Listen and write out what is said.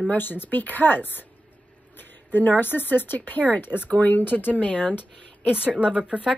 Emotions, because the narcissistic parent is going to demand a certain level of perfection.